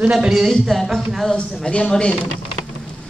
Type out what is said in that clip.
De una periodista de Página 12, María Moreno.